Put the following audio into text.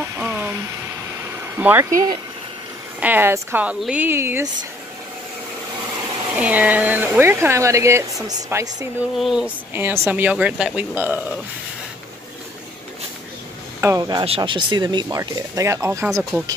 Market, as called Lee's. And we're kind of going to get some spicy noodles and some yogurt that we love. Oh gosh, y'all should see the meat market. They got all kinds of cool